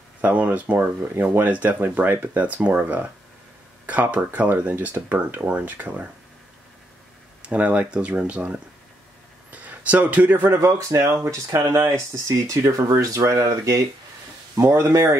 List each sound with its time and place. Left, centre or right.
0.2 s speech: right
7.4 s speech: centre
10.6 s speech: right
12.4 s speech: right